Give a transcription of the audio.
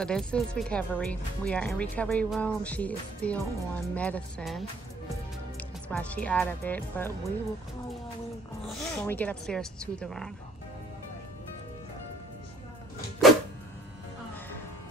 So this is recovery. We are in recovery room. She is still on medicine. That's why she out of it. But we will call y'all when we get upstairs to the room.